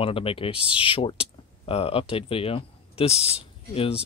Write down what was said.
Wanted to make a short update video. This is